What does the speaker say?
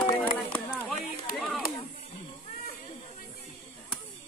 Poin Oro.